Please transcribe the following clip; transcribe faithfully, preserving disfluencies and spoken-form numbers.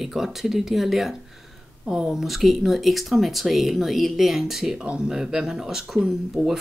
Godt til det, de har lært, og måske noget ekstra materiale, noget e-læring til, om øh, hvad man også kunne bruge.